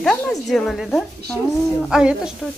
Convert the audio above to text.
Да, мы сделали, да? А это что?